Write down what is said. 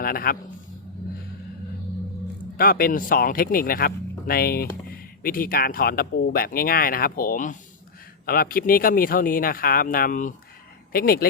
แล้วนะครับ ก็เป็น 2 เทคนิคนะครับ ใน วิธีการถอนตะปูแบบง่าย ๆนะครับ ผม สำหรับคลิปนี้ก็มีเท่านี้นะครับนำ เทคนิค